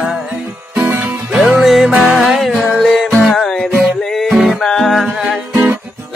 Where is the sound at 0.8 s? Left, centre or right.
Right.